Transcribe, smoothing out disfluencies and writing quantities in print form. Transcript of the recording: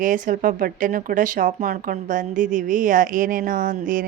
ಸ್ವಲ್ಪ ಬಟ್ಟೆನೂ ಕೂಡ ಶಾಪ್ ಮಾಡ್ಕೊಂಡು ಬಂದಿದ್ದೀವಿ. ಏನೇನೋ.